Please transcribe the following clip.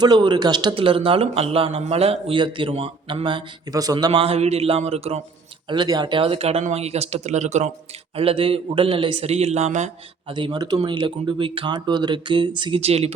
எவ்வளோ ஒரு கஷ்டத்தில் இருந்தாலும் அல்லாஹ் நம்மளை உயர்த்திடுவான். நம்ம இப்போ சொந்தமாக வீடு இல்லாமல் இருக்கிறோம், அல்லது யார்கிட்டையாவது கடன் வாங்கி கஷ்டத்தில் இருக்கிறோம், அல்லது உடல்நிலை சரியில்லாமல் அதை மருத்துவமனையில் கொண்டு போய் காட்டுவதற்கு சிகிச்சை.